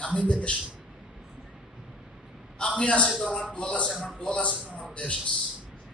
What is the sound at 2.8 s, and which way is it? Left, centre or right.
Speech, left.